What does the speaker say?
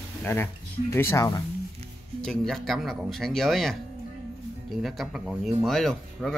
Đây nè, phía sau nè, chân jack cắm là còn sáng giới nha, chân jack cắm là còn như mới luôn, rất.